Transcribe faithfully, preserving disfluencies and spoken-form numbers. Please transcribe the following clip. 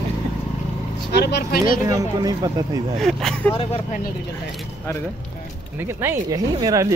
और एक बार फाइनल हमको नहीं पता था इधर। और एक बार फाइनल रिजल्ट है। अरे लेकिन नहीं, यही मेरा।